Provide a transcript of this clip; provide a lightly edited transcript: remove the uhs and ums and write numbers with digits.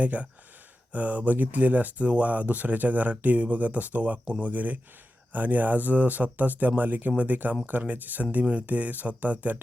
नाही का, बघितलेलं असतं दुसऱ्याच्या घरात TV बघत असतो वाकून वगैरे. आणि आज स्वतःच त्या मालिकेमध्ये काम करण्याची संधी मिळते, स्वतः त्या.